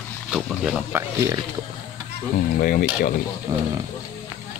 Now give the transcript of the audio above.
Tu dia nampak dia tu. Baik ambil kiok lagi.